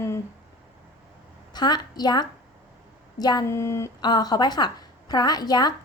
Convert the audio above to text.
พระยักษ์ ยันขอไปค่ะ พระยักษ์